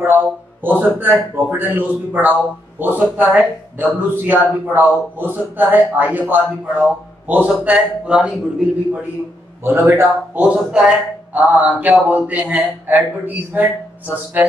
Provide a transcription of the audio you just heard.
पढ़ा हो सकता है profit and loss भी पढ़ा हो सकता है WCR भी पढ़ा हो सकता है IFR भी पढ़ा हो सकता है पुरानी गुडविल भी पढ़ी हो। बोलो बेटा, हो सकता है क्या बोलते हैं एडवर्टीजमेंट सस्पेंस।